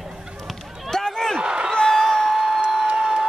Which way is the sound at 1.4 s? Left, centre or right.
Right.